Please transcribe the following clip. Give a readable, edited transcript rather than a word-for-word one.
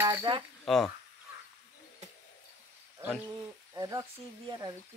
बाजा। अनि रक्सी बियरहरू।